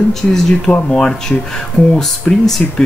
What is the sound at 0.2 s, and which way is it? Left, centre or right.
Speech, centre.